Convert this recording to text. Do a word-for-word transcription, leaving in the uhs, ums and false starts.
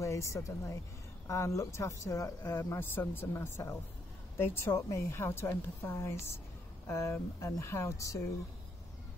Away suddenly and looked after uh, my sons and myself. They taught me how to empathise um, and how to.